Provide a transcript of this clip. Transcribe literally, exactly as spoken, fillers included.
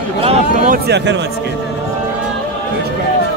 Prava promocija Hrvatske.